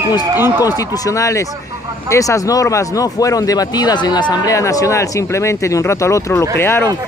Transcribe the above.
inconstitucionales. Esas normas no fueron debatidas en la Asamblea Nacional, simplemente de un rato al otro lo crearon.